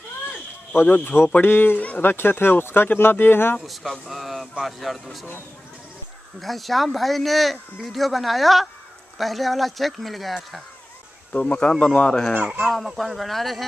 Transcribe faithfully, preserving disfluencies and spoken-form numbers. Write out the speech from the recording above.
और जो झोपड़ी रखे थे उसका कितना दिए हैं? उसका पाँच हज़ार दो सौ। घनश्याम भाई ने वीडियो बनाया, पहले वाला चेक मिल गया था। तो मकान बनवा रहे हैं आप? हाँ, मकान बना रहे हैं।